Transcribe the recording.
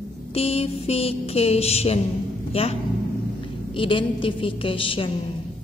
Identification ya. Identification.